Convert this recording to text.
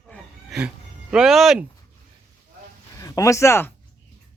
Ryan! Kamusta?